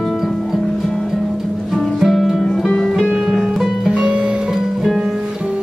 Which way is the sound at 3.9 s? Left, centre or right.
Right.